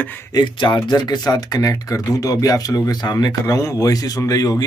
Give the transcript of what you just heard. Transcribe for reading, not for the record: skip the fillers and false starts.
एक चार्जर के साथ कनेक्ट कर दूं। तो अभी आप सब लोगों के सामने कर रहा हूँ, वॉइस ही सुन रही होगी।